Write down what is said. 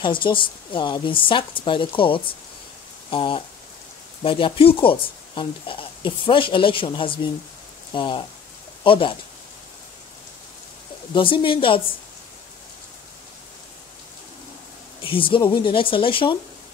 Has just been sacked by the court, by the appeal court, and a fresh election has been ordered. Does it mean that he's going to win the next election?